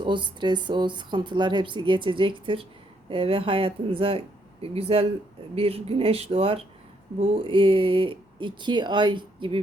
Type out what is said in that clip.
O stres, o sıkıntılar hepsi geçecektir. Ve hayatınıza güzel bir güneş doğar. Bu 2 ay gibi.